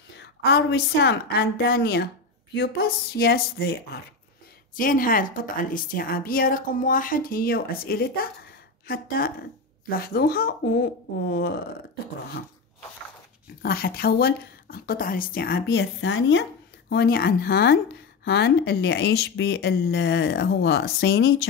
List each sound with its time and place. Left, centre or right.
0.2 s a woman's voice: left
13.6 s a woman's voice: left
16.9 s a woman's voice: left